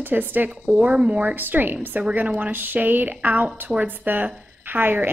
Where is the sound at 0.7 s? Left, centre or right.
Right.